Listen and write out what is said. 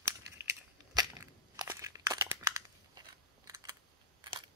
(no speech)